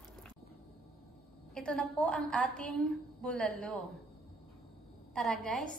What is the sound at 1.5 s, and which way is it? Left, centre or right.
A woman's voice, centre.